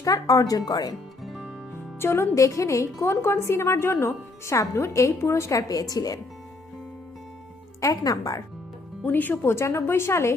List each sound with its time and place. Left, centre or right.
0.0 s speech: left
1.2 s music: centre
2.0 s speech: left
2.3 s a woman's voice: left
7.8 s speech: left
9.0 s a woman's voice: left